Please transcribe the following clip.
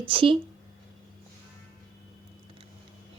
দিচ্ছি।